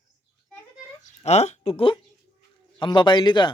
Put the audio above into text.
हा टुकू, हंबा पाहिली का?